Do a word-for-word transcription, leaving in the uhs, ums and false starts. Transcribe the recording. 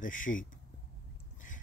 The sheep.